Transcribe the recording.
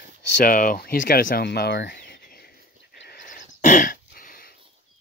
So he's got his own mower.